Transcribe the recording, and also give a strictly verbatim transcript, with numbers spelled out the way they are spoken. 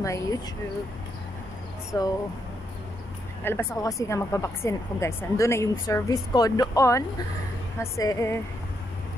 My YouTube. So, lalabas ako kasi nga magpabaksin ako, guys. Andun na yung service ko doon. Kasi,